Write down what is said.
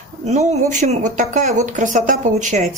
Ну, в общем, вот такая вот красота получается.